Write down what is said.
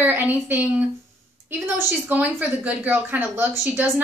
Anything, even though she's going for the good girl kind of look, she does not.